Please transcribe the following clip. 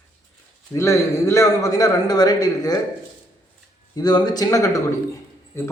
இதில் வந்து பார்த்திங்கன்னா ரெண்டு வெரைட்டி இருக்குது. இது வந்து சின்ன கட்டுக்கொடி. இது.